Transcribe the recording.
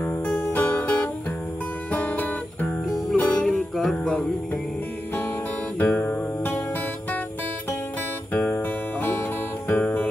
Tiklong ning kabanggihan. Ang.